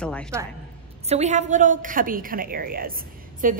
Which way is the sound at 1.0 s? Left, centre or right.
Right.